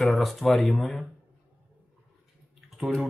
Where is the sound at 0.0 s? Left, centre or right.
Centre.